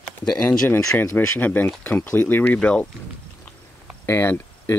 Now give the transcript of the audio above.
The engine and transmission have been completely rebuilt, and